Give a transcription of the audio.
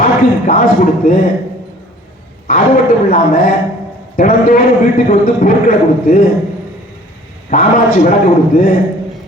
வாக்குக்கு காசு கொடுத்து, அது மட்டும் இல்லாம தினந்தோறும் வீட்டுக்கு வந்து பொருட்களை கொடுத்து, காமாட்சி விளக்கு கொடுத்து.